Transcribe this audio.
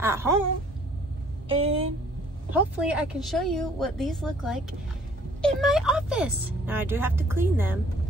At home, and hopefully I can show you what these look like in my office. Now I do have to clean them.